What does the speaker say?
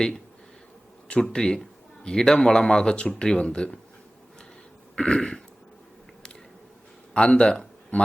சுற்றி இடம் வலமாக சுற்றி வந்து அந்த.